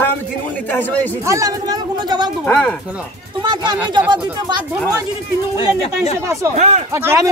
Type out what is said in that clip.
আমি তৃণমূল নেতা হিসেবে এসেছি। তাহলে আমি তোমাকে কোনো জবাব দেবো না। তোমাকে আমি জবাব দিতে বাধ্য নয় যদি তৃণমূলের নেতা হিসেবে আসো।